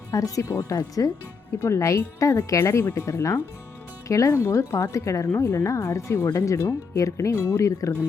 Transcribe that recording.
அரிசி போட்டாச்சு. இப்போ லைட்டாக அதை கிளறி விட்டுக்கிறலாம். கிளறும் போது பார்த்து கிளறணும், இல்லைன்னா அரிசி உடஞ்சிடும். ஏற்கனவே ஊறி இருக்கிறதுனால.